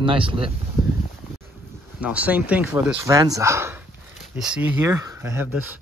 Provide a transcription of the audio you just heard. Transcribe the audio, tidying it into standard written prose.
Nice lip. Now same thing for this Venza. You see here, I have this.